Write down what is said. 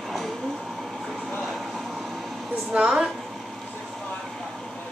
It's not?